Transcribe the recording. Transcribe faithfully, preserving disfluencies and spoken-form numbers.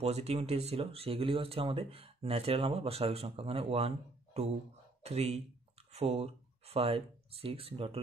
Positive integer ছিল সেগুলি হচ্ছে আমাদের ন্যাচারাল নাম্বার বা স্বাভাবিক সংখ্যা, মানে one two three four five six dot.